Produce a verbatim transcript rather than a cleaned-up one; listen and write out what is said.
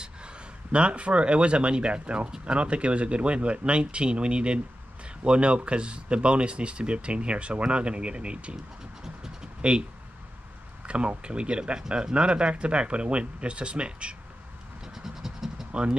Not for, it was a money back though. I don't think it was a good win, but nineteen we needed. Well, no, because the bonus needs to be obtained here, so we're not gonna get an eighteen. eight. Come on, can we get it back? Uh, not a back-to-back, but a win. Just a smash. On